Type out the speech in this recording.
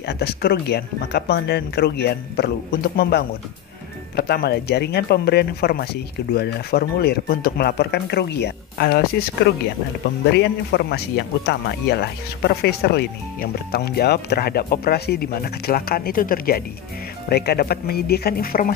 Atas kerugian, maka pengendalian kerugian perlu untuk membangun. Pertama ada jaringan pemberian informasi, kedua adalah formulir untuk melaporkan kerugian. Analisis kerugian ada pemberian informasi yang utama ialah supervisor lini yang bertanggung jawab terhadap operasi di mana kecelakaan itu terjadi. Mereka dapat menyediakan informasi.